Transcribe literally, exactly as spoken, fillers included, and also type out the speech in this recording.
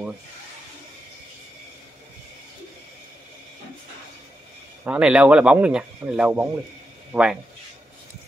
Đó, cái này lâu là bóng đi nha, cái này lâu bóng đi, vàng.